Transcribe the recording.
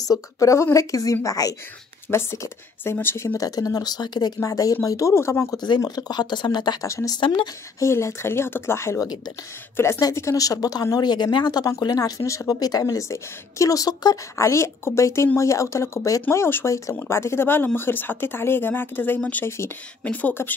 السكر. برافو، مركزين معايا. بس كده زي ما أنتم شايفين بدات ان أنا ارصها كده يا جماعة داير ما يدور. وطبعا كنت زي ما قلت لكم حاطه سمنه تحت عشان السمنة هي اللي هتخليها تطلع حلوة جدا. في الأثناء دي كان الشربات على النار يا جماعة، طبعا كلنا عارفين الشربات بيتعمل إزاي. كيلو سكر عليه كوبايتين مية أو 3 كوبايات مية وشوية ليمون. بعد كده بقى لما خلص حطيت عليه يا جماعة كده زي ما أنتم شايفين من فوق كبشة.